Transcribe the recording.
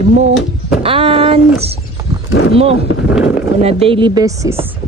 More and more on a daily basis.